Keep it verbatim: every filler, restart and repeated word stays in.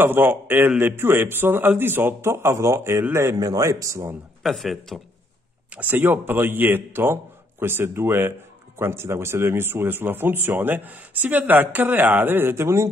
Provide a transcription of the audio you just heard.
Avrò L più epsilon, al di sotto avrò L meno epsilon. Perfetto. Se io proietto queste due quantità, queste due misure sulla funzione, si verrà a creare, vedete, un